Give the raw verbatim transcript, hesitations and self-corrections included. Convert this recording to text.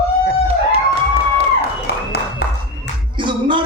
இது முன்னாடி.